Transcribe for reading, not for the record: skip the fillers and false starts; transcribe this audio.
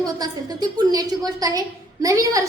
होत असेल तर ती पुण्याची गोष्ट आहे. नवीन वर्ष.